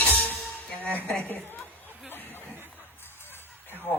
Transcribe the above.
ยังไง หอ